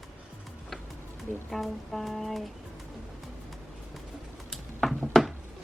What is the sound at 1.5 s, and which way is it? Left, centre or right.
Music, centre.